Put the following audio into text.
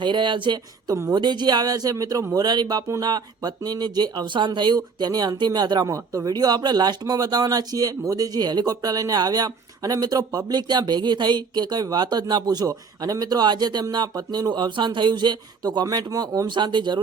થઈ રહ્યા છે. તો મોદીજી આવ્યા છે મિત્રો, મોરારી બાપુના પત્નીની જે અવસાન થયું તેની અંતિમ યાત્રામાં. તો વિડીયો આપણે લાસ્ટમાં બતાવવાના છીએ. મોદીજી હેલિકોપ્ટર લઈને આવ્યા અને મિત્રો, પબ્લિક ત્યાં ભેગી થઈ કે કંઈ વાત જ ના પૂછો. અને મિત્રો, આજે તેમના પત્નીનું અવસાન થયું છે, તો કોમેન્ટમાં ઓમ શાંતિ જરૂર.